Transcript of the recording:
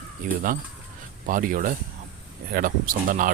இதுதான் பாரியோட இடம், சொந்த நாடு.